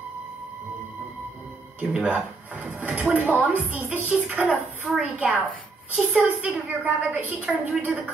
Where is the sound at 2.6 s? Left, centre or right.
Right.